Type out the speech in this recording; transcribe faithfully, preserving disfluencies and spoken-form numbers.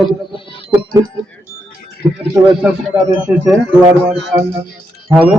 শুভেচ্ছা প্রোগ্রামের শেষে দোয়ার অনুষ্ঠান হবে।